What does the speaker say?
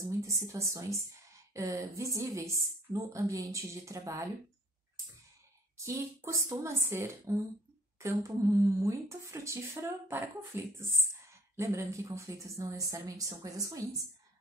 Muitas situações visíveis no ambiente de trabalho, que costuma ser um campo muito frutífero para conflitos. Lembrando que conflitos não necessariamente são coisas ruins.